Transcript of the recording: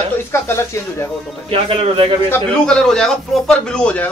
तो इसका colour change हो जाएगा ऑटोमेटिक। क्या कलर हो जाएगा? इसका ब्लू कलर हो जाएगा, प्रॉपर ब्लू हो जाएगा।